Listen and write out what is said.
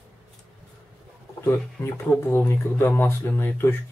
Кто не пробовал никогда масляные точки.